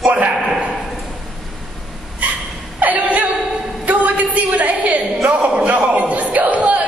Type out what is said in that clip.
What happened? I don't know. Go look and see what I hid. No, no. Just go look.